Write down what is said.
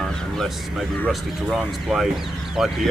Unless maybe Rusty Torrons play IPL.